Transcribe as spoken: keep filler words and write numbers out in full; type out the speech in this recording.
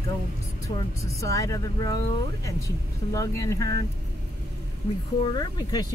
Go towards the side of the road, and she'd plug in her recorder because she